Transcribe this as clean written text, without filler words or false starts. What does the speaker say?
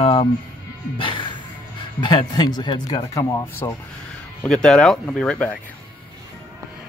Bad things, the head's got to come off. So we'll get that out and I'll be right back.